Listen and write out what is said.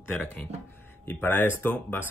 Terracan. Y para esto vas